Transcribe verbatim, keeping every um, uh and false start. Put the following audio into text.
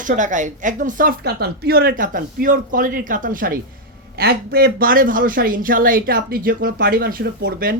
টাকায় একদম সফট কাতান, পিওরের কাতান, পিওর কোয়ালিটির কাতান শাড়ি, একবারে ভালো শাড়ি। ইনশাল্লাহ এটা আপনি যে কোনো পার্টি ফাংশনে পরবেন।